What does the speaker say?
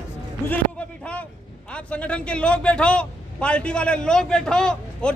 बुजुर्गों को बिठाओ, आप संगठन के लोग बैठो, पार्टी वाले लोग बैठो और।